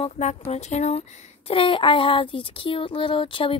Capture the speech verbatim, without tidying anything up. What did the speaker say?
Welcome back to my channel. Today I have these cute little chubby